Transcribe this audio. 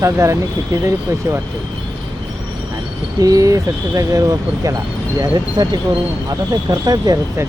सत्ताधाऱ्यांनी किती जरी पैसे वाटले आणि किती सत्तेचा गैरवापर केला जाहिरातीसाठी करून, आता ते करतायत जाहिरातीसाठी.